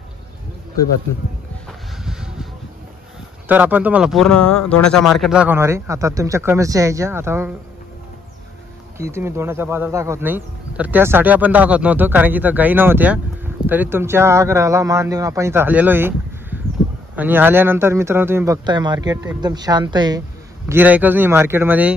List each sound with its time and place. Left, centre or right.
2.0 s a sound: centre
3.4 s speech: centre
8.9 s speech: centre